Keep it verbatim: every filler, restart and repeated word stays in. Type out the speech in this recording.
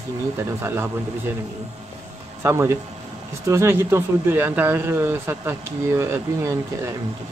Sini tak ada masalah pun, tapi saya nak ni sama je. Seterusnya, hitung sudut di antara satah K L P dengan K L M.